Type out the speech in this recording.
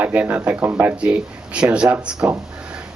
Na taką bardziej księżacką.